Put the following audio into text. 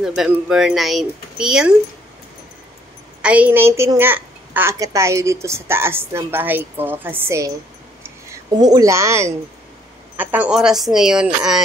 November 19. Ay, 19 nga. Aakyat tayo dito sa taas ng bahay ko kasi umuulan. At ang oras ngayon ay